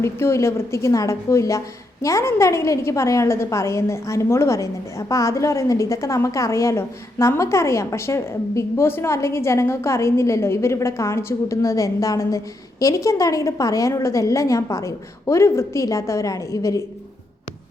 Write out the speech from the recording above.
കുളിക്കുകയില്ല, വൃത്തിക്ക് നടക്കുകയില്ല. ഞാൻ എന്താണെങ്കിലും എനിക്ക് പറയാനുള്ളത് പറയുമെന്ന് അനുമോള് പറയുന്നുണ്ട്. അപ്പോൾ ആദിൽ പറയുന്നുണ്ട്, ഇതൊക്കെ നമുക്കറിയാലോ, നമുക്കറിയാം, പക്ഷേ ബിഗ് ബോസിനോ അല്ലെങ്കിൽ ജനങ്ങൾക്കോ അറിയുന്നില്ലല്ലോ ഇവരിവിടെ കാണിച്ചു കൂട്ടുന്നത് എന്താണെന്ന്. എനിക്കെന്താണെങ്കിലും പറയാനുള്ളതെല്ലാം ഞാൻ പറയും. ഒരു വൃത്തിയില്ലാത്തവരാണ് ഇവർ.